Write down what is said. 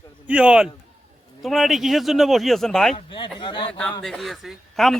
কি হল, তোমরা এটি কিসের জন্য বসিয়েছেন ভাই? কাম দেখিয়েছি। কাম।